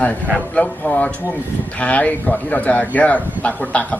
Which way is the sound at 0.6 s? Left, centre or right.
Centre.